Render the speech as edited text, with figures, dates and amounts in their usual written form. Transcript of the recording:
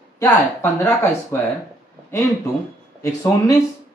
क्या है, 15 का स्क्वायर इंटू 119।